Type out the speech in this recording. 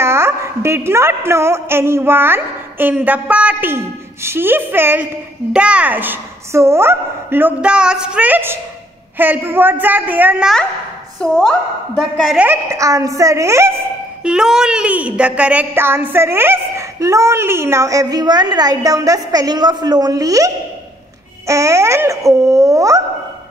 Did not know anyone in the party. She felt dash. So, look the ostrich. Help words are there now. So, the correct answer is lonely. The correct answer is lonely. Now, everyone write down the spelling of lonely. L O.